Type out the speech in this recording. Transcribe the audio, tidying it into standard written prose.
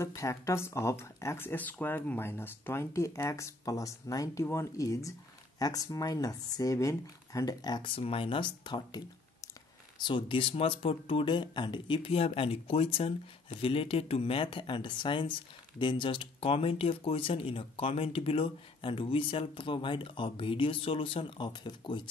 The factors of x square minus 20x plus 91 is x minus 7 and x minus 13. So this much for today, and if you have any question related to math and science, then just comment your question in a comment below and we shall provide a video solution of your question.